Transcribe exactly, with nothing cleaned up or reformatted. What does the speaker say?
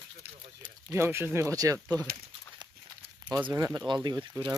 Bu ham shunday qochyapti, to'g'ri. Hozir mana bir oldiga o'tib ko'ramiz.